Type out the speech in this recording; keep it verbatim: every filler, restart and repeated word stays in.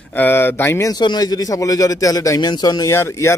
Dimension wise যদি চাবলৈ যাওঁ, তেতিয়াহ'লে ডাইমেনশ্যন ইয়াৰ ইয়াৰ।